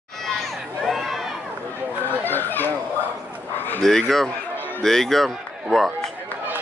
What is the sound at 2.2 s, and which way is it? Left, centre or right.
Speech, left.